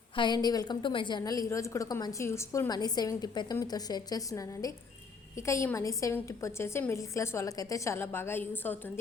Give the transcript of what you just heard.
Hi అండి, welcome to my channel. ఈరోజు కూడా ఒక మంచి useful money saving tip అయితే మీతో షేర్ చేస్తున్నానండి. ఇక ఈ money saving tip వచ్చేసి మిడిల్ క్లాస్ వాళ్ళకైతే చాలా బాగా యూస్ అవుతుంది.